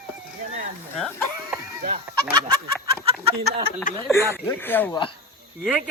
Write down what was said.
ये क्या हुआ? ये?